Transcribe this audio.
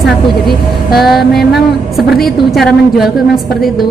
Satu. Jadi memang seperti itu cara menjualku, memang seperti itu.